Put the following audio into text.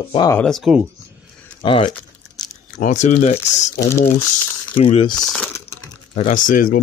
Wow, that's cool. All right. On to the next. Almost through this. Like I said, it's going to